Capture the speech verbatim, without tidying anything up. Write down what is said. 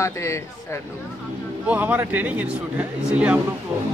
आते हैं सर लोग? वो हमारा ट्रेनिंग इंस्टीट्यूट है, इसीलिए हम लोग को।